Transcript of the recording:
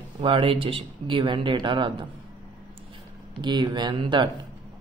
వాడే ఇచ్చేసి given data రాద్దాం. Given that.